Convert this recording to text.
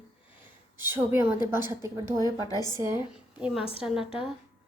সবই আমাদের বাসা থেকে ধুয়ে পাঠাইছে। এই মাছ রান্নাটা।